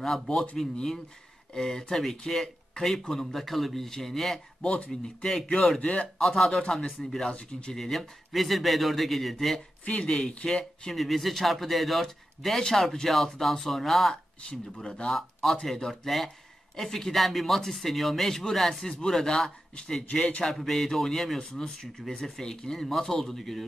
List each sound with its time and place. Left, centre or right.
0.7 s speech: centre
4.6 s speech: left
5.0 s speech: centre
5.8 s speech: left
6.1 s a man's voice: centre
7.2 s speech: centre
7.7 s a man's voice: centre
9.8 s speech: left
10.8 s a man's voice: centre
14.5 s speech: centre
15.0 s a man's voice: centre; by 20.4 s left
20.4 s speech: centre